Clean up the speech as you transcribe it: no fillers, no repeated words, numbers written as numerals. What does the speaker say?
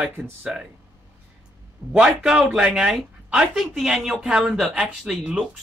I can say. White gold, Langay. I think the annual calendar actually looks